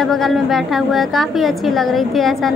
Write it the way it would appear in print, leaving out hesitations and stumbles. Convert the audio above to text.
बगल में बैठा हुआ है, काफ़ी अच्छी लग रही थी ऐसा।